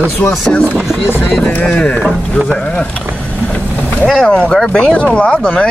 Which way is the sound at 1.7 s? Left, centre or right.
Left.